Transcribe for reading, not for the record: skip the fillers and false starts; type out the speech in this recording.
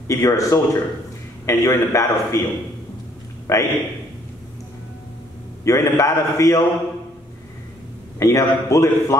If you're a soldier and you're in the battlefield, right? You're in the battlefield and you have bullet flying.